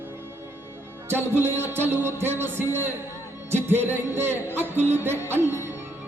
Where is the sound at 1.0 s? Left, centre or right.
Right.